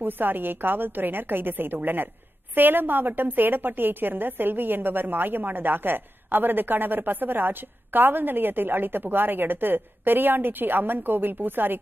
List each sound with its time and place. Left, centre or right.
0.0 s a woman's voice: right